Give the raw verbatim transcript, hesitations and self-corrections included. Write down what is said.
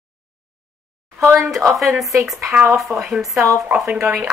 Holland often seeks power for himself, often going